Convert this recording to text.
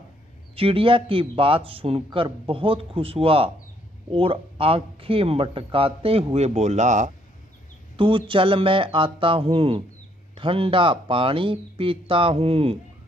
चिड़िया की बात सुनकर बहुत खुश हुआ और आंखें मटकाते हुए बोला, तू चल मैं आता हूँ, ठंडा पानी पीता हूँ।